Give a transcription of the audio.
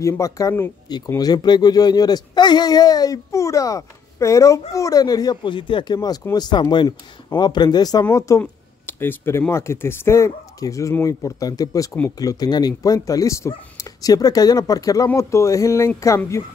Bien bacano. Y como siempre digo yo, señores, ¡hey, hey, hey! Pura, pero pura energía positiva. ¿Qué más? ¿Cómo están? Bueno, vamos a prender esta moto. Esperemos a que teste, que eso es muy importante, pues como que lo tengan en cuenta, listo. Siempre que vayan a parquear la moto, déjenla en cambio.